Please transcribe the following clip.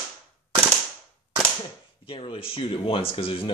You can't really shoot at once because there's no